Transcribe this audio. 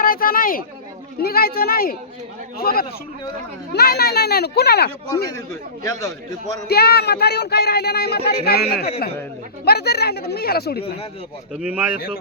करायचा नाही, निघायचं नाही सोबत. नाही नाही नाही नाही, कुणाला? त्या म्हातारी येऊन काही राहिलं नाही, म्हातारी काही निघत नाही. बरं, जरी राहिलं तर मी ह्याला सोडित नाही. तर मी माझ्यासोबत.